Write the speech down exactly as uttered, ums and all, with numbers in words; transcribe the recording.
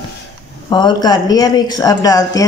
और कर लिया मिक्स। अब डालते हैं।